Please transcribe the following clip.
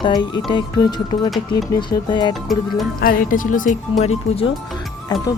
তাই এটা একটু ছোট্ট করে একটা ক্লিপ নিয়েছিল, তাই অ্যাড করে দিলাম। আর এটা ছিল সেই কুমারী পুজো। এত